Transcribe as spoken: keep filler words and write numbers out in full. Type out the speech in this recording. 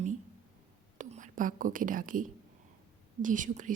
আমি তোমার বাক্যকে ডাকি, যীশু খ্রিস্ট।